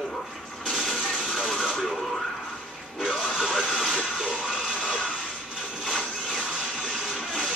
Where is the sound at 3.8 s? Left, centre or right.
Centre.